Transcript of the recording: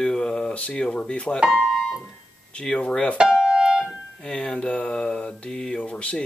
Do C over B flat, G over F, and D over C.